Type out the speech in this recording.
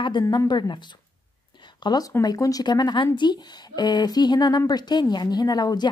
ال number نفسه، خلاص. وما يكونش كمان عندي في هنا number تاني، يعني هنا لو دي.